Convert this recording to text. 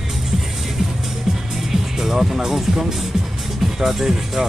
Als je later naar ons komt, komt uit deze straat.